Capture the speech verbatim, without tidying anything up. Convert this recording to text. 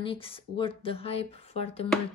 N Y X, worth the hype, foarte mult.